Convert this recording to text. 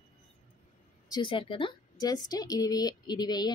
చూశారు కదా, జస్ట్ ఇది.